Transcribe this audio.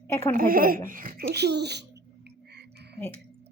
এখন খাইতে পারবে।